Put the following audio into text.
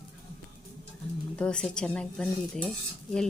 ದೋಸೆ ಚೆನ್ನಾಗಿ ಬಂದಿದೆ.